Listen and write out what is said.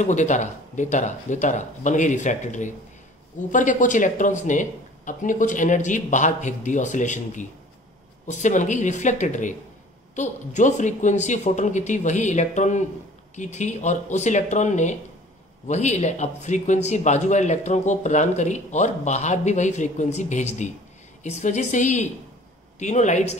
को देता रहा, देता रहा, देता रहा, बन गई रिफ्रैक्टेड रे। ऊपर के कुछ इलेक्ट्रॉन्स ने अपनी कुछ एनर्जी बाहर फेंक दी ऑसिलेशन की, उससे बन गई रिफ्लेक्टेड रे। तो जो फ्रीक्वेंसी फोटोन की थी वही इलेक्ट्रॉन की थी, और उस इलेक्ट्रॉन ने वही अब फ्रीक्वेंसी बाजू वाले इलेक्ट्रॉन को प्रदान करी और बाहर भी वही फ्रीक्वेंसी भेज दी। इस वजह से ही तीनों लाइट्स।